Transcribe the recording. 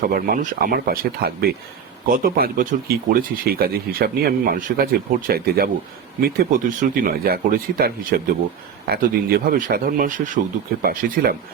মানুষ আমার পাশে থাকবে। গত 5 বছর কি করেছি সেই কাজের হিসাব নিয়ে আমি মানুষের কাছে ভোট চাইতে যাব। মিথ্যে প্রতিশ্রুতি নয়, যা করেছি তার হিসাব দেব। এতদিন যেভাবে সাধারণ মানুষের সুখ দুঃখের পাশে ছিলাম,